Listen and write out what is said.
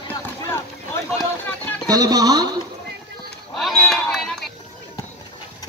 Kalabahan.